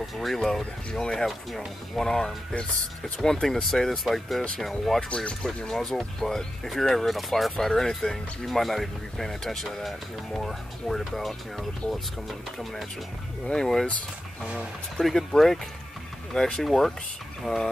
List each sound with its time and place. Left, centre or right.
0.0 s speech: centre
5.1 s speech: left
5.7 s speech: centre
7.6 s speech: centre
13.5 s speech: centre
15.0 s speech: centre